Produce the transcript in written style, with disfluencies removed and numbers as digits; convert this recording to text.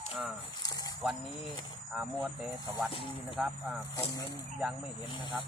วันนี้มัวแต่สวัสดีนะครับคอมเมนต์ยังไม่เห็นนะครับ